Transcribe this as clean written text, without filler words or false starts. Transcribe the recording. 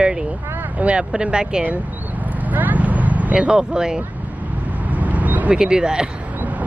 Dirty. And we gotta put him back in. And hopefully we can do that.